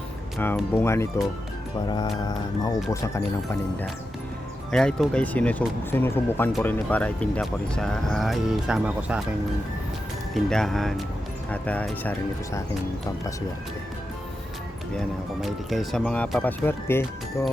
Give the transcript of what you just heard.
Bunga nito para maubos ang kanilang paninda. Kaya ito guys, sinusubukan ko rin para itinda ko rin sa isama ko sa aking tindahan at isa rin ito sa aking pampaswerte. Yan, kung mahilig kayo sa mga papaswerte, ito.